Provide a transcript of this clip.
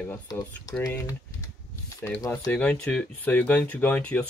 So screen saver. So you're going to go into your